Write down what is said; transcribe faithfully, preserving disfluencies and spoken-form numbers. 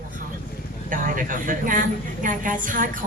ได้นะครับ งานงานกาชาดของ